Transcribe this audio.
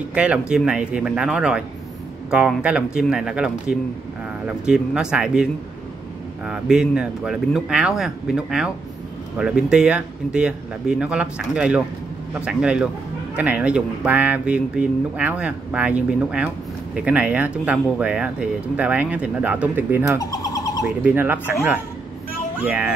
Cái lồng chim này thì mình đã nói rồi. Còn cái lồng chim này là cái lồng chim, lồng chim nó xài pin, pin gọi là pin nút áo ha, pin nút áo gọi là pin tia, pin tia là pin nó có lắp sẵn cho đây luôn, lắp sẵn cho đây luôn. Cái này nó dùng 3 viên pin nút áo ha, 3 viên pin nút áo. Thì cái này á, chúng ta mua về á, thì chúng ta bán á, thì nó đỡ tốn tiền pin hơn, vì cái pin nó lắp sẵn rồi. Và